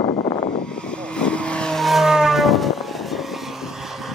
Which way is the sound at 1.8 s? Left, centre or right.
Centre.